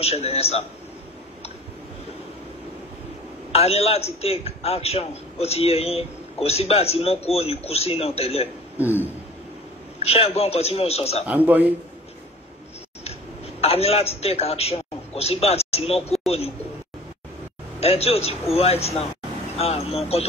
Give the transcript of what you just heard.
Ṣẹlẹ̀ yẹn sà. A ní láti take action, ó ti yé yín. Kò sígbà tí mọ́kú ò ní kú sí náà tẹ́lẹ̀. Ṣé ẹ̀ ń gbọ́ nǹkan tí mò ń sọ sà? À ń gbọ́ yín. A ní láti take action. Kò sígbà tí mọ́kú ò ní kú. Ẹni tí ò ti kú right now, a mọ nǹkan tó.